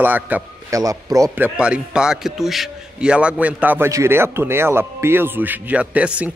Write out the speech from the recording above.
Placa ela própria para impactos e ela aguentava direto nela pesos de até